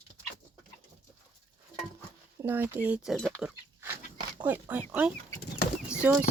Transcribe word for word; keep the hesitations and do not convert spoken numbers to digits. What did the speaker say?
Давайте яйце заберу. Ой, ой, ой. Все,